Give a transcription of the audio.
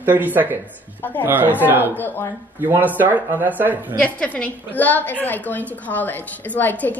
30 seconds. Okay, I have a good one. You want to start on that side? Okay. Yes, Tiffany. Love is like going to college. It's like taking